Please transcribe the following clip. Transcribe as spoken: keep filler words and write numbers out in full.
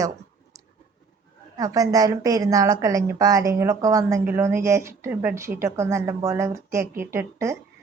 അപ്പോൾ എന്തായാലും പെരുന്നാളൊക്കെ അല്ലേ, ഇനിയിപ്പോൾ ആരെങ്കിലുമൊക്കെ വന്നെങ്കിലോ എന്ന് വിചാരിച്ചിട്ട് ബെഡ്ഷീറ്റൊക്കെ നല്ലപോലെ വൃത്തിയാക്കിയിട്ടിട്ട്.